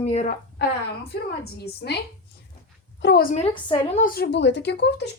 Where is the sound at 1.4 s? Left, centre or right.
Left.